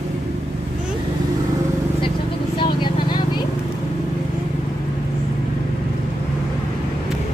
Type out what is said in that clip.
सक्षम तो गुस्सा हो गया था ना अभी।